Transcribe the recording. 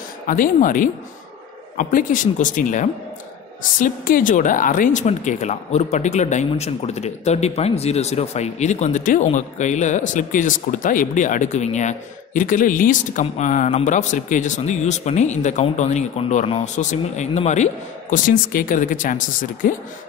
அதே மாதிரி அப்ளிகேஷன் கொஸ்டினில் ஸ்லிப் கேஜோட அரேஞ்ச்மெண்ட் கேட்கலாம். ஒரு பர்டிகுலர் டைமென்ஷன் கொடுத்துட்டு 30.005 இதுக்கு வந்துட்டு உங்கள் கையில் ஸ்லிப் கேஜஸ் கொடுத்தா எப்படி அடுக்குவீங்க, இருக்கிறதுல least number of slip gauges வந்து யூஸ் பண்ணி இந்த கவுண்ட்டை வந்து நீங்கள் கொண்டு வரணும். ஸோ இந்த மாதிரி கொஸ்டின்ஸ் கேட்கறதுக்கு சான்சஸ் இருக்குது.